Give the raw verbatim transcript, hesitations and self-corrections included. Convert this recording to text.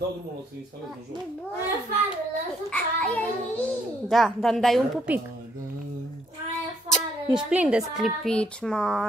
Dau drumul, o să instalez un joc. Da, dar îmi dai un pupic. Ești plin de sclipici, mă.